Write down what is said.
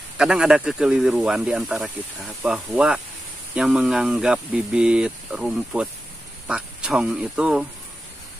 Kadang ada kekeliruan di antara kita bahwa yang menganggap bibit rumput pakcong itu.